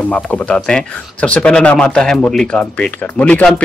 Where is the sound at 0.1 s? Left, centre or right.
Left.